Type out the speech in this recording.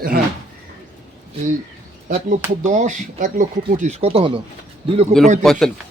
হ্যাঁ, এই 1 লক্ষ 10, 1 লক্ষ 25, কত হলো? 2 লক্ষ 2 লক্ষ 35।